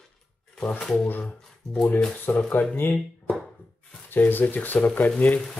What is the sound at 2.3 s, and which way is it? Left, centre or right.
Speech, left.